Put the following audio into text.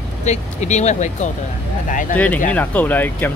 这一定会回购的啦。来，这宁愿若阁有来咸。